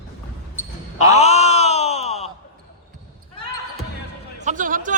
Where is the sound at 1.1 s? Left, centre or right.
Centre.